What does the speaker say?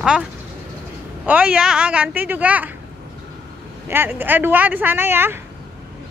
Oh iya, ganti juga. Ya, dua di sana ya.